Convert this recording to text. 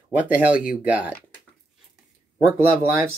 What the hell you got? Work, love, life.